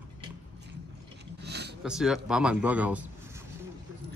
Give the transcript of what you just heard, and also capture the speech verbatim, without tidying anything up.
Das hier war mal ein Burgerhaus.